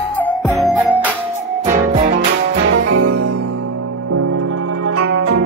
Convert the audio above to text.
(no speech)